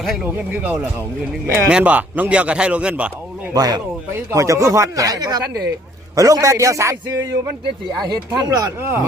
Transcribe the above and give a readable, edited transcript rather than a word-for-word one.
ไทยโลเงินคือเก่าล่ะเขาเงินนี่ แม่นบ่น้องเดียวกับไทยโลเงินบ่ เอาโล บ่ครับ ไปคือเก่า หอยเจ้าคือฮอตแท้ บ่ทันได้ ไปลงแป๊บเดียวสาม ซื้ออยู่มันจะสิอาเฮ็ดท่าน เออ